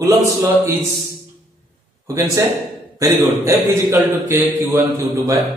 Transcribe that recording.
Coulomb's law is, who can say? Very good. F is equal to K Q1 Q2 by